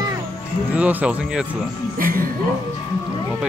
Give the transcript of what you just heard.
你是说小心叶子啊？我被。